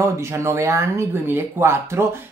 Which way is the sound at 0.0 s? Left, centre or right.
Right.